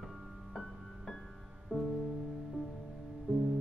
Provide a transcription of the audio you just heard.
(no speech)